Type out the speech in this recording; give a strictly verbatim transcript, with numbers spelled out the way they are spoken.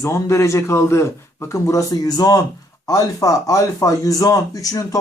on derece kaldı. Bakın burası yüz on. Alfa, alfa yüz on. Üçünün